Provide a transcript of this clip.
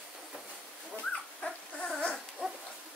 (no speech)